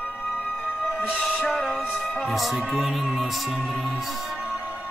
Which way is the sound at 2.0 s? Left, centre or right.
Centre.